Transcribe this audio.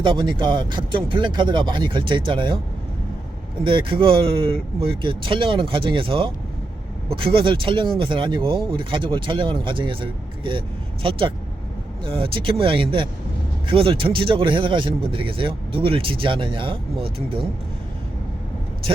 보니까 각종 플랜카드가 많이 걸쳐 있잖아요. 근데 그걸 뭐 이렇게 촬영하는 과정에서 뭐 그것을 촬영한 것은 아니고 우리 가족을 촬영하는 과정에서 그게 살짝 찍힌 모양인데 그것을 정치적으로 해석하시는 분들이 계세요. 누구를 지지하느냐 뭐 등등.